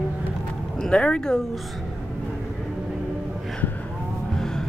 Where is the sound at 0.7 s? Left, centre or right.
Centre.